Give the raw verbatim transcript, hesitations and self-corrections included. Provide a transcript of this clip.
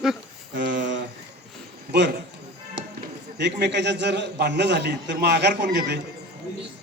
अं, बर, एकमेकाच्यात जर भांडणं झाली तर माघार कोण घेते?